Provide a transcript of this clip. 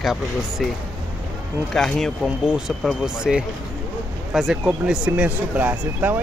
Cá para você um carrinho com bolsa para você fazer compra nesse imenso braço. Então é